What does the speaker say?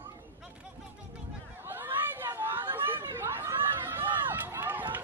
All the way, Diego, all the way.